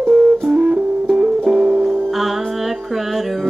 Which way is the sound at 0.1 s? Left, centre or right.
Right.